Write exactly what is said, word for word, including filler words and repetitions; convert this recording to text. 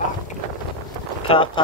Car park.